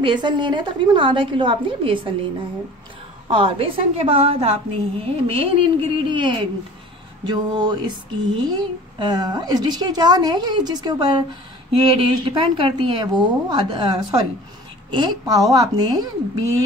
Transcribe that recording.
बेसन लेना है, तकरीबन आधा किलो आपने बेसन लेना है। और बेसन के बाद आपने मेन इंग्रेडिएंट जो इसकी इस डिश की जान है, जिसके ऊपर ये डिश डिपेंड करती है, वो सॉरी एक पाव आपने भी।